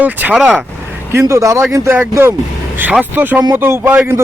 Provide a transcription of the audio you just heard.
ছাড়া কিন্তু দাদা কিন্তু একদম স্বাস্থ্যসম্মত উপায়ে কিন্তু।